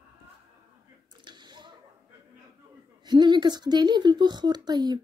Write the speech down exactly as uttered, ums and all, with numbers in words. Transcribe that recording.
هنا فين كتقضي عليه بالبخور الطيب.